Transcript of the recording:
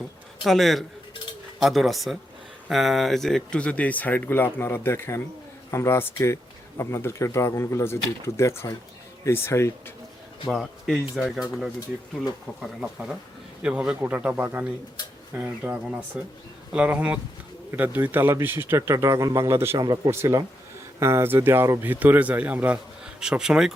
তাহলে এর আদর আছে। এই যে একটু যদি এই সাইডগুলো আপনারা দেখেন, আমরা আজকে আপনাদেরকে ড্রাগনগুলো যদি একটু দেখাই, এই সাইড বা এই জায়গাগুলো যদি একটু লক্ষ্য করেন আপনারা, এভাবে গোটাটা বাগানই ড্রাগন আছে। আল্লাহ রহমত, এটা দুই তালা বিশিষ্ট একটা ড্রাগন বাংলাদেশে আমরা করছিলাম। যদি আরও ভিতরে যাই, আমরা সবসময়।